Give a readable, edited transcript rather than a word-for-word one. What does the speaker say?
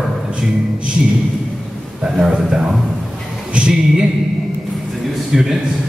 And she, that narrows it down. She is a new student.